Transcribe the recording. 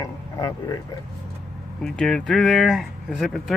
I'll be right back. You get it through there, zip it through.